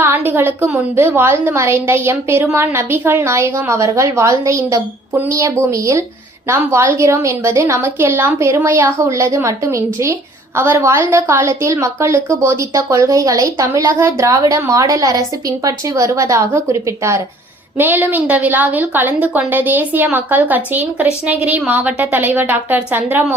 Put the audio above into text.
ஆண்டுகளுக்கு முன்பு வாழ்ந்து மறைந்த எம் பெருமான் நபிகள் நாயகம் அவர்கள் வாழ்ந்த இந்த புண்ணிய பூமியில் நாம் வாழ்கிறோம் என்பது நமக்கெல்லாம் பெருமையாக உள்ளது மட்டுமின்றி, அவர் வாழ்ந்த காலத்தில் மக்களுக்கு போதித்த கொள்கைகளை தமிழக திராவிட மாடல் அரசு பின்பற்றி வருவதாக குறிப்பிட்டார். மேலும் இந்த விழாவில் கலந்து கொண்ட தேசிய மக்கள் கட்சியின் கிருஷ்ணகிரி மாவட்ட தலைவர் டாக்டர் சந்திர.